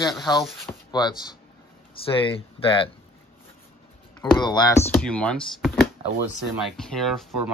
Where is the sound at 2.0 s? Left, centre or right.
Left.